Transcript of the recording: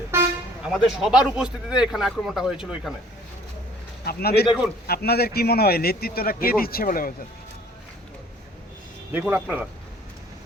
আমাদের সবার উপস্থিতিতে এখানে আক্রমণটা হয়েছিল এখানে। আপনাদের দেখুন। আপনাদের কি মনে হয় নেতৃত্বটা কে দেখুন। দিচ্ছে বলে স্যার? দেখুন আপনারা।